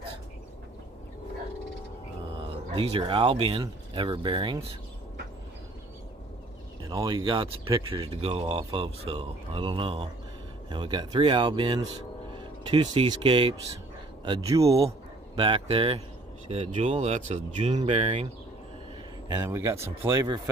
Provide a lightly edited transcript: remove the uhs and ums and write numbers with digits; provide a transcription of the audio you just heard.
These are Albion Everbearings. And all you got's pictures to go off of, so I don't know. And we got three Albions, two Seascapes, a Jewel back there. See that Jewel? That's a June bearing. And then we got some Flavor.